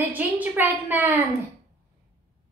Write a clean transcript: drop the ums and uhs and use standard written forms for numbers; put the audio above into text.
The gingerbread man.